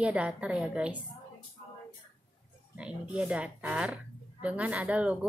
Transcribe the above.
Dia datar ya guys. Nah, ini dia datar dengan ada logo.